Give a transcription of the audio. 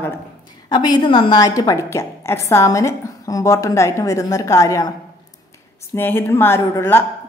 അപ്പോൾ ഇത് നന്നായിട്ട് പഠിക്കുക, എക്സാമിന് ഇമ്പോർട്ടന്റ് ആയിട്ട് വരുന്നൊരു കാര്യമാണ് സ്നേഹിതന്മാരോടുള്ള.